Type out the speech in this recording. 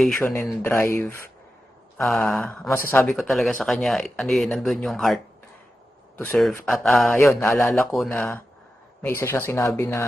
And drive. Masasabi ko talaga sa kanya, ano yun, nandun yung heart to serve. At yun, naalala ko na may isa siyang sinabi na